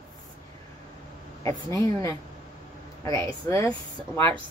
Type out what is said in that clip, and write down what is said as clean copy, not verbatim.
It's noon. Okay, so this, watch.